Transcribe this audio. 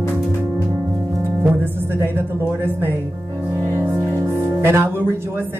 For this is the day that the Lord has made, and I will rejoice.